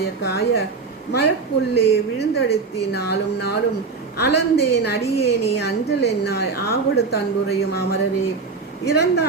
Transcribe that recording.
காய மயக்குள்ளே விழுந்தழுத்தி நாளும் நாளும் அளந்தேன் அடியேனே அஞ்சல் என்னாய் ஆவடு தந்துரையும் அமரரே. இறந்த.